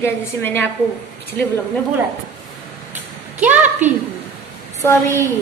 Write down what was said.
जैसे मैंने आपको पिछले ब्लॉग में बोला था। क्या पीहू, सॉरी।